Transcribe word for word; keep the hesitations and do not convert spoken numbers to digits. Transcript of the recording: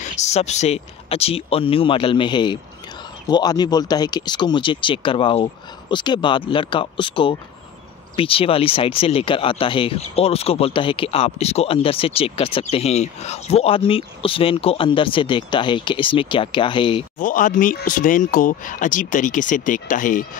सबसे अच्छी और न्यू मॉडल में है। वो आदमी बोलता है कि इसको मुझे चेक करवाओ। उसके बाद लड़का उसको पीछे वाली साइड से लेकर आता है और उसको बोलता है कि आप इसको अंदर से चेक कर सकते हैं। वो आदमी उस वैन को अंदर से देखता है कि इसमें क्या क्या है। वो आदमी उस वैन को अजीब तरीके से देखता है।